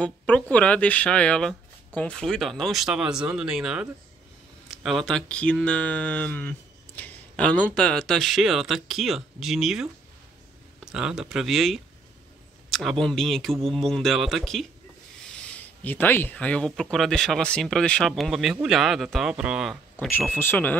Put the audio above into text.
Vou procurar deixar ela com fluido, ó. Não está vazando nem nada. Ela tá aqui na... Ela não tá cheia, ela tá aqui, ó, de nível. Tá? Dá pra ver aí. A bombinha aqui, o bumbum dela tá aqui. E tá aí. Aí eu vou procurar deixar ela assim pra deixar a bomba mergulhada, tal, pra continuar funcionando.